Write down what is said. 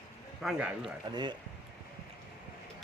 ร่างใหญ่ด้วย อันนี้